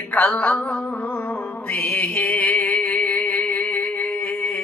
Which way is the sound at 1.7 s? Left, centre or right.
Left.